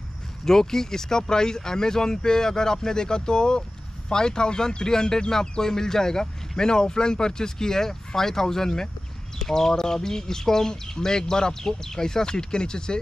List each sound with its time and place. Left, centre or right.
0.5 s speech: centre